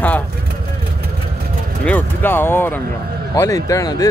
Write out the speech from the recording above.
Meu, que da hora, meu. Olha a interna dele.